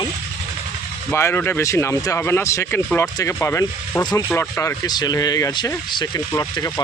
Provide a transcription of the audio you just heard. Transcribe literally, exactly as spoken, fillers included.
By রোডে বেশি নামতে হবে না, সেকেন্ড প্লট থেকে পাবেন। প্রথম প্লটটা আর কি সেল হয়ে গেছে, সেকেন্ড প্লট থেকে।